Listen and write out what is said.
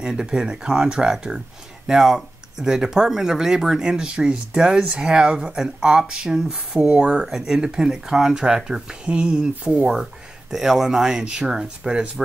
Independent contractor. Now, the Department of Labor and Industries does have an option for an independent contractor paying for the L&I insurance, but it's